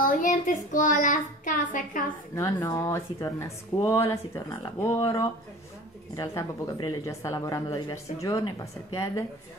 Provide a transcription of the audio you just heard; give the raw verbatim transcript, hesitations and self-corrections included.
Niente scuola, casa, casa. No, no, si torna a scuola, si torna al lavoro. In realtà Babbo Gabriele già sta lavorando da diversi giorni, passa il piede.